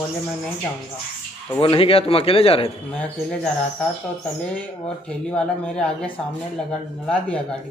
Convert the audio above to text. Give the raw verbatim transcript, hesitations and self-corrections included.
बोले मैं नहीं जाऊंगा। तो वो नहीं गया, तुम अकेले जा रहे थे? मैं अकेले जा रहा था, तो तले वो ठेली वाला मेरे आगे सामने लगा लड़ा दिया गाड़ी।